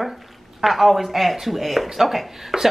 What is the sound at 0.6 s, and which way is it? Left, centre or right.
Speech, centre.